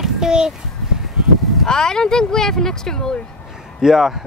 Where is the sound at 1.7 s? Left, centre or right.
Centre.